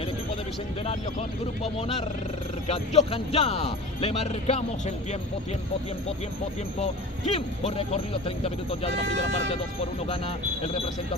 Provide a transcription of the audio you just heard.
El equipo de Bicentenario con Grupo Monarca. Johan ya. Le marcamos el tiempo, tiempo, tiempo, tiempo, tiempo. Tiempo recorrido, 30 minutos ya de la primera parte, 2-1 gana el representante.